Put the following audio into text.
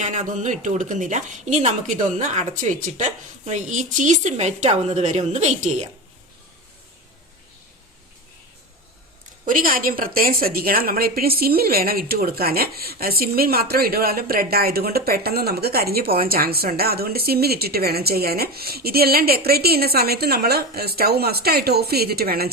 ഞാൻ അതൊന്നും ഇട്ട് കൊടുക്കുന്നില്ല. ഇനി നമുക്കിതൊന്ന് അടച്ചു വെച്ചിട്ട് ഈ ചീസ് മെൽറ്റ് ആവുന്നത് വരെ ഒന്ന് വെയിറ്റ് ചെയ്യാം. ഒരു കാര്യം പ്രത്യേകം ശ്രദ്ധിക്കണം, നമ്മളെപ്പോഴും സിമ്മിൽ വേണം ഇട്ട് കൊടുക്കാൻ. സിമ്മിൽ മാത്രം ഇടുക, ബ്രെഡ് ആയതുകൊണ്ട് പെട്ടെന്ന് നമുക്ക് കരിഞ്ഞു പോകാൻ ചാൻസ് ഉണ്ട്. അതുകൊണ്ട് സിമ്മിൽ ഇട്ടിട്ട് വേണം ചെയ്യാൻ. ഇതെല്ലാം ഡെക്കറേറ്റ് ചെയ്യുന്ന സമയത്ത് നമ്മൾ സ്റ്റൗ മസ്റ്റായിട്ട് ഓഫ് ചെയ്തിട്ട് വേണം.